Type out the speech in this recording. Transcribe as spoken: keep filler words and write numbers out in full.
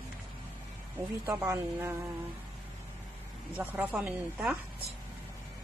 وفي طبعا زخرفة من تحت.